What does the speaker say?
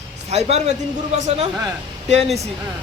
Cyber Metin group আছে না? হ্যাঁ। Ten EC. হ্যাঁ।